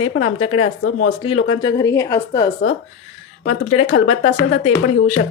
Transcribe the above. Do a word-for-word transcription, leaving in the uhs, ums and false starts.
पण आमच्याकडे असतं, मोस्टली लोकांच्या घरी हे असतं असं, पण तुमच्याकडे खलबत्ता असेल तर ते पण घेऊ शकता.